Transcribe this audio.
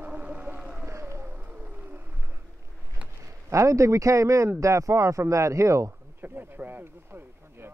I didn't think we came in that far from that hill. Let me check my track.